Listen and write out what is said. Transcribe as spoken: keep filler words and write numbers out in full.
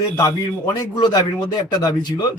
দাবির অনেকগুলো দাবির মধ্যে একটা দাবি ছিল।